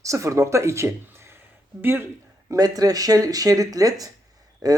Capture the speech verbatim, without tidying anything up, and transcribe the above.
sıfır nokta iki. bir metre şerit led.